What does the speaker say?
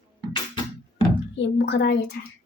Bu kadar yeter.